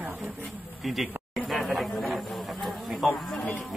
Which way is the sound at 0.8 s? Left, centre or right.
Centre.